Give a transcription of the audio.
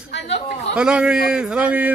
How long are you? How long are you?